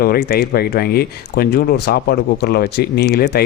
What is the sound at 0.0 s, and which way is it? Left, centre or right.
Speech, left.